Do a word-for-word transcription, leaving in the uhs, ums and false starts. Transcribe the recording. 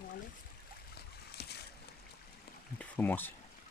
Frumos.